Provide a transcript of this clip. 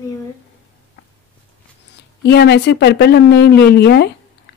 ये हम ऐसे पर्पल हमने ले लिया है।